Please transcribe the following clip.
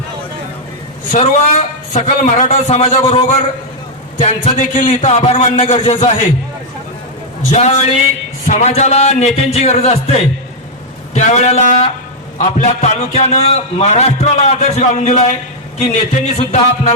सर्व सकल मराठा समाजाबरोबर त्यांचं देखील इथं आभार मानणं गरजेचं आहे. ज्यावेळी समाजाला नेत्यांची गरज असते, त्यावेळेला आपल्या तालुक्यानं महाराष्ट्राला आदर्श घालून दिलाय की नेत्यांनी सुद्धा आपणाला.